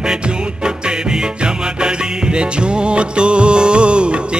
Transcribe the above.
रे झूठ तेरी जमदरी। रे झूं तो।